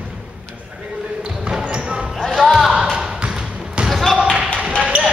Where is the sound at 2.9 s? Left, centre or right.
Right.